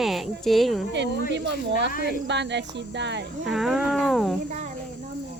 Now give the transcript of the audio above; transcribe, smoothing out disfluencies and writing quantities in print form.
จริง เห็นพี่มนต์บอกว่าขึ้นบ้านอาชีพได้ อ้าว นี่ได้เลยเนาะแม่